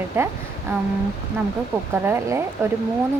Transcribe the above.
നമുക്ക് കുക്കറിൽ ഒരു 3.